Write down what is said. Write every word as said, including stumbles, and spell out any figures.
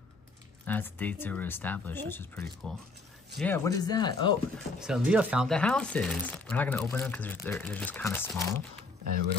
That's dates they were established, which is pretty cool. Yeah, what is that? Oh, so Leah found the houses. We're not gonna open them because they're, they're, they're just kind of small, and we don't.